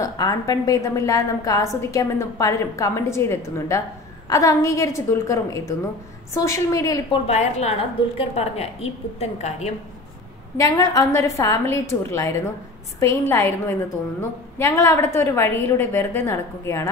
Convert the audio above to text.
ആൺപെൺ ഭേദമില്ലാതെ നമുക്ക് ആസ്വദിക്കാമെന്നും പലരും കമന്റ് ചെയ്തെത്തുന്നുണ്ട്. അത് അംഗീകരിച്ച് ദുൽഖറും എത്തുന്നു. സോഷ്യൽ മീഡിയയിൽ ഇപ്പോൾ വൈറലാണ് ദുൽഖർ പറഞ്ഞ ഈ പുത്തൻ കാര്യം. ഞങ്ങൾ അന്നൊരു ഫാമിലി ടൂറിലായിരുന്നു. സ്പെയിനിലായിരുന്നു എന്ന് തോന്നുന്നു. ഞങ്ങൾ അവിടുത്തെ ഒരു വഴിയിലൂടെ വെറുതെ നടക്കുകയാണ്.